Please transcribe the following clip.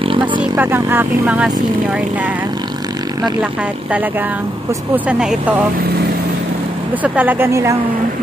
Masipag ang aking mga senior na maglakad. Talagang puspusan na ito. Gusto talaga nilang